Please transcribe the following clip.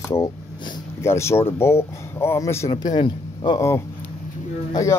So I got a shorter bolt. Oh, I'm missing a pin. Uh-oh. I got